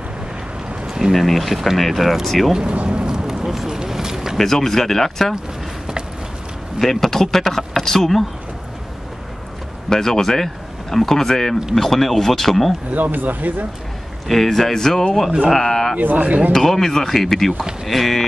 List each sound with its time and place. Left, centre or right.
1.1 s speech: centre
2.6 s speech: right
3.1 s a sound: right
4.4 s speech: centre
6.8 s speech: centre
9.8 s speech: centre
12.9 s speech: right
14.2 s speech: centre
16.2 s speech: right
16.5 s speech: centre